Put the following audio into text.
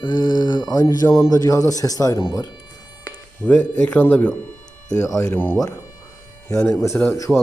Aynı zamanda cihazda sesli ayrım var. Ve ekranda bir ayrım var. Yani mesela şu an.